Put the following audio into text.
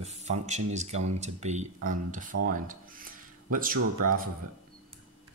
The function is going to be undefined. Let's draw a graph of it.